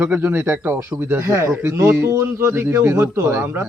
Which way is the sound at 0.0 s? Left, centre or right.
Right.